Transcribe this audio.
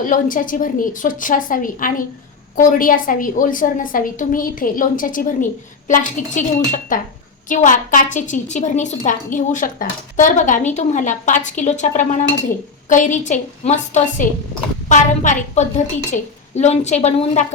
लोणच्याची भरणी स्वच्छ असावी आणि कोरडी असावी, ओलसर नसावी. तुम्ही इथे लोणच्याची भरणी प्लास्टिकची घेऊ शकता किंवा काचेची भरणीसुद्धा घेऊ शकता. तर बघा, मी तुम्हाला 5 किलोच्या प्रमाणामध्ये कैरीचे मस्त असे पारंपरिक पद्धतीचे लोणचे बनवून.